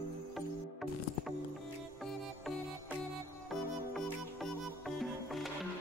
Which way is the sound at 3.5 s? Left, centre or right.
Centre.